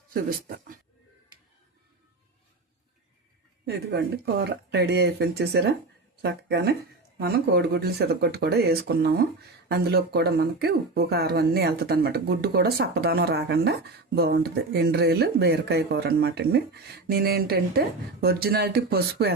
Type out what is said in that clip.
చూపిస్తా. ఇదిగోండి కూర రెడీ అయిపోయింది చూసారా. చక్కగానే మనం కోడిగుడ్లు సితకొట్టు కూడా వేసుకున్నాము. అందులో కూడా మనకి ఉప్పు కారం అన్నీ వెళ్తుంది అనమాట. గుడ్డు కూడా సప్పదానం రాకుండా బాగుంటుంది. ఎండ్రేలు బీరకాయ కూర అనమాట అండి. నేనేంటంటే ఒరిజినాలిటీ పసుపు.